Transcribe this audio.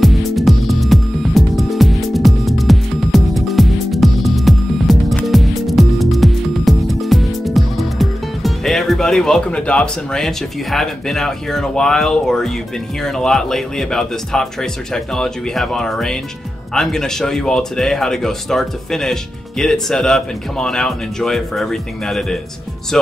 Hey everybody, welcome to Dobson Ranch. If you haven't been out here in a while, or you've been hearing a lot lately about this Toptracer technology we have on our range, I'm gonna show you all today how to go start to finish, get it set up, and come on out and enjoy it for everything that it is. So